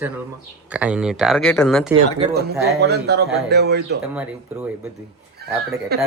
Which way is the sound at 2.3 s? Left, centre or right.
Right.